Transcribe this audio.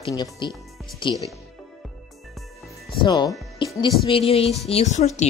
Of the steering. So, if this video is useful to